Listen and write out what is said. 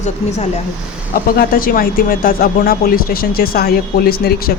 जखमी झाले आहेत. अपघाताची माहिती मिळताच अभोणा पोलीस स्टेशनचे सहाय्यक पोलीस निरीक्षक.